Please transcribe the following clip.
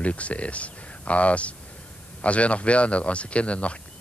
Luxe is. Als wij nog willen dat onze kinderen nog